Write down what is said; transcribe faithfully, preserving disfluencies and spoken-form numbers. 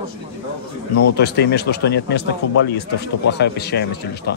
Ну, то есть ты имеешь в виду, что нет местных футболистов, что плохая посещаемость или что?